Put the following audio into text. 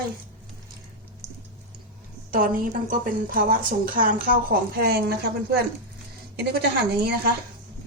ตอนนี้มันก็เป็นภาวะสงครามข้าวของแพงนะคะเพื่อนๆ ทีนี้ก็จะหั่นอย่างนี้นะคะ